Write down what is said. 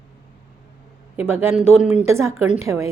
हे बघा, 2 मिनटं झाकण ठेवायचं.